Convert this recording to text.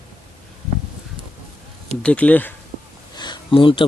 দেখলে মনটা।